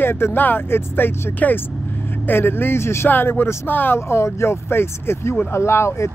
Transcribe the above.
Can't deny it states your case, and it leaves you shining with a smile on your face if you would allow it.